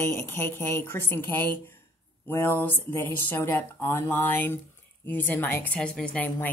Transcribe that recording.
A KK, Kristen K. Wells, that has showed up online using my ex-husband's name, Wayne.